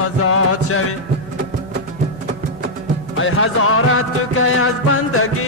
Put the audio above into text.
آزاد شوی. ای هزاره تو که از بندگی.